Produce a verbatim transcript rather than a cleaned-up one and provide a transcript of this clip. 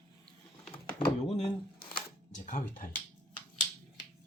그리고 요거는 이제 가위 타입.